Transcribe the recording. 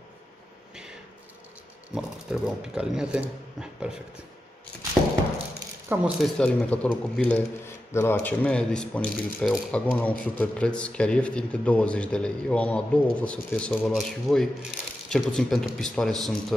Mă rog, trebuie un pic aliniate. Perfect. Cam asta este alimentatorul cu bile de la ACM, disponibil pe Octagon la un super preț, chiar ieftin, de 20 de lei. Eu am luat două, vă sfătuiesc să vă luați și voi. Cel puțin pentru pistoale sunt.